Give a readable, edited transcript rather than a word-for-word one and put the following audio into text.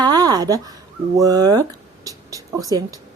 Had worked ออกเสียง